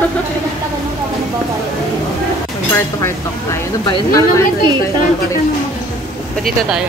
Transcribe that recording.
Mag heart to heart talk tayo. Ano ba yun? Hindi naman kita. Pa dito tayo.